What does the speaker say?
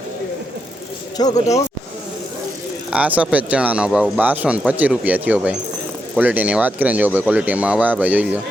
આ સફેદ ચણાનો ભાવ 1225 રૂપિયા થયો ભાઈ. ક્વોલિટીની વાત કરીએ ને જો ભાઈ, ક્વોલિટીમાં હવા ભાઈ, જોઈ લો.